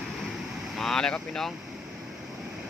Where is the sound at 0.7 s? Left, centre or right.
Centre.